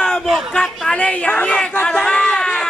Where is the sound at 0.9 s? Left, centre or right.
Centre.